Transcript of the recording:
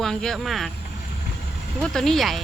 วงเยอะมาก โอ้ตัวนี้ใหญ่